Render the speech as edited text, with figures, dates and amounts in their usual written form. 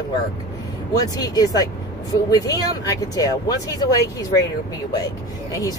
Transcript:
Work. Once he is like, with him, I can tell. Once he's awake, he's ready to be awake. And he's